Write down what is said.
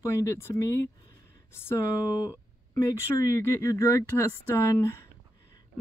Explained it to me. So make sure you get your drug test done.